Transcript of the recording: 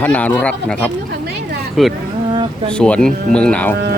พนานุรักษ์นะครับ พืช สวนเมืองหนาว